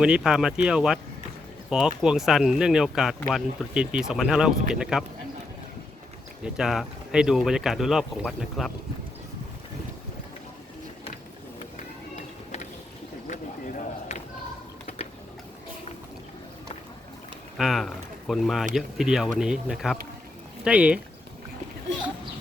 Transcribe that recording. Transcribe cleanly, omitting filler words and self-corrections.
วันนี้พามาเที่ยววัด ฝอกวงซันเนื่องในโอกาสวันตรุษจีนปี 2567 นะครับ เดี๋ยวจะให้ดูบรรยากาศโดยรอบของวัดนะครับ คนมาเยอะทีเดียววันนี้นะครับ จ๊เอ๋